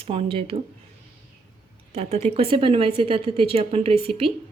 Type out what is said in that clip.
Sponge आहे तो. तर आता ते कसे बनवायचे, तर आता त्याची आपण रेसिपी.